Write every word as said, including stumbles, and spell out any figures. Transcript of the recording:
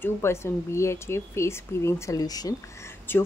Two percent B H A face peeling solution, जो।